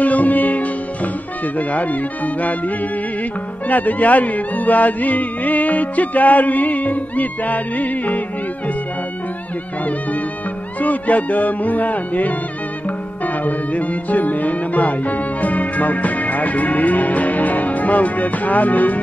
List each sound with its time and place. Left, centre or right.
0.0 s music: left
10.8 s music: left